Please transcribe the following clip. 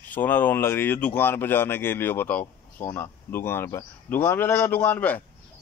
सोना रोने लग रही है दुकान पे जाने के लिए। बताओ सोना दुकान पे चलेगा, दुकान पे।